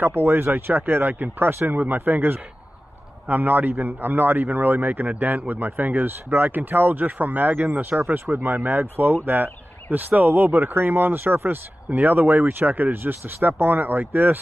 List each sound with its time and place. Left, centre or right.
0.0 s a man's voice: right